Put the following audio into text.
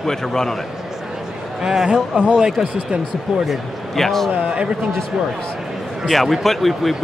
To run on it. A whole ecosystem supported. Yes. Everything just works. Yeah, we